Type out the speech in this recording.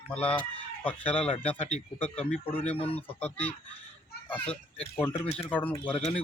मला पक्षाला लढण्यासाठी कुठं कमी पडू नये म्हणून स्वतः ती असं एक कॉन्ट्रीब्युशन काढून वर्गणी.